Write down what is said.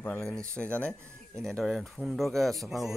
আপোনালোকে নিশ্চয় জানে। এনেদৰে সুন্দৰকৈ চফা।